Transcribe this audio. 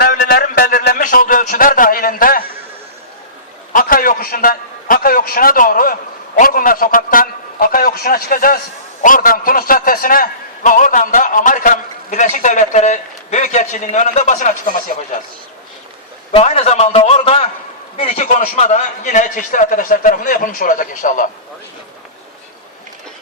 Görevlilerin belirlenmiş olduğu ölçüler dahilinde Aka Yokuşu'na doğru Olgunlar Sokak'tan Aka Yokuşu'na çıkacağız. Oradan Tunus Caddesi'ne ve oradan da Amerika Birleşik Devletleri Büyükelçiliği'nin önünde basın açıklaması yapacağız. Ve aynı zamanda orada bir iki konuşma da yine çeşitli arkadaşlar tarafından yapılmış olacak inşallah.